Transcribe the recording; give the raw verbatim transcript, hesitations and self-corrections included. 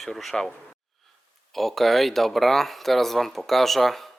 Się ruszało. Ok, dobra, teraz Wam pokażę.